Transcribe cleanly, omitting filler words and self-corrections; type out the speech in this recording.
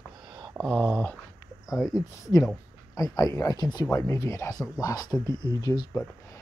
It's, you know, I can see why maybe it hasn't lasted the ages, but